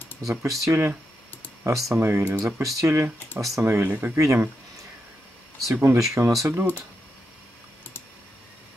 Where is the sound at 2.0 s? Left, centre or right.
Right.